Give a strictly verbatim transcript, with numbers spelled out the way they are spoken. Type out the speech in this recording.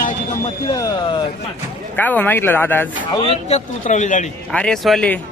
काय भाव मागितलं दादा आज? अहो, इतक्यात उतरवली गाडी. अरे स्वाले.